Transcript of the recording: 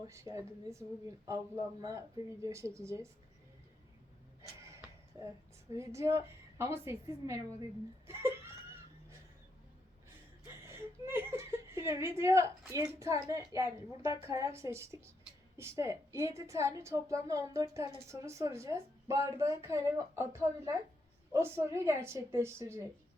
Hoş geldiniz. Bugün ablamla bir video çekeceğiz. Evet. Video Ama sessiz merhaba dedim. Yine video 7 tane, yani buradan kalem seçtik. İşte 7 tane, toplamda 14 tane soru soracağız. Bardağa kalemi atabilen o soruyu gerçekleştirecek.